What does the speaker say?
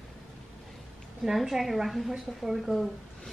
Can I try her rocking horse before we go?